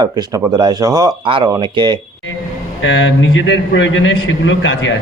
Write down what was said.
কৃষ্ণপদ রায় সহ আরও অনেকে। নিজেদের প্রয়োজনে সেগুলো কাজে আসবে।